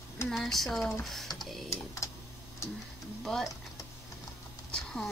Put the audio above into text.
Myself a button.